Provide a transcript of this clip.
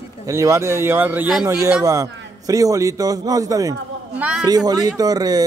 En lugar de llevar relleno lleva frijolitos. No, sí está bien. Frijolitos,